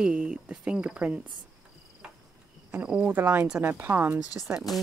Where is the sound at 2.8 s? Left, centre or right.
Centre.